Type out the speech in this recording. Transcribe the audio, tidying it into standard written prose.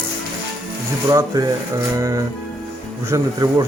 Зібрати вже не тривожно.